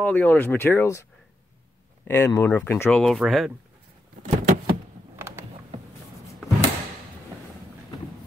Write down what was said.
All the owner's materials and moonroof control overhead.